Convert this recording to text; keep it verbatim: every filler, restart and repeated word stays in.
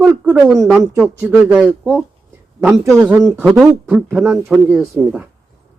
껄끄러운 남쪽 지도자였고 남쪽에서는 더더욱 불편한 존재였습니다.